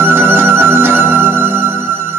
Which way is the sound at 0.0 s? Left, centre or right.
Right.